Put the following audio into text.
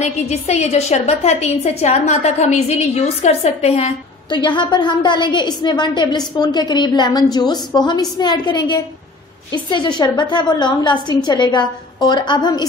कि जिससे ये जो शरबत है 3 से 4 माह तक हम इजीली यूज कर सकते हैं। तो यहाँ पर हम डालेंगे इसमें 1 टेबलस्पून के करीब लेमन जूस, वो हम इसमें ऐड करेंगे। इससे जो शरबत है वो लॉन्ग लास्टिंग चलेगा। और अब हम